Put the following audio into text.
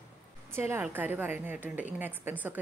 ചില ആൾക്കാർ പറയുന്നത് കേട്ടിട്ടുണ്ട്, ഇങ്ങനെ എക്സ്പെൻസൊക്കെ.